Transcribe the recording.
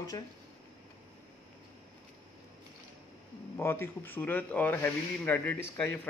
है, बहुत ही खूबसूरत और हैवीली एम्ब्रॉयडर्ड इसका ये।